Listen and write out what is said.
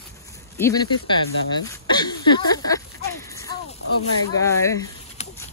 Even if it's $5. Oh my God.